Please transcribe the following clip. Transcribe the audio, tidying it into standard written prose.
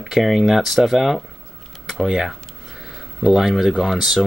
Carrying that stuff out, oh yeah, the line would have gone so